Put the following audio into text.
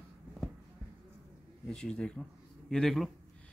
ये चीज़ देख लो, ये देख लो।